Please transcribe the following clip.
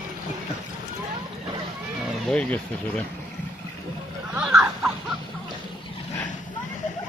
Ar baigėsi, žiūrėk.